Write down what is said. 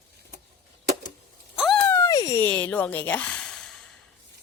โอ้ยล่วงอีกอะ